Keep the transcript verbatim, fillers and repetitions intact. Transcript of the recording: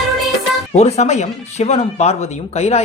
ஒரு சமயம் சிவனும் பார்வதியும் கைலாய.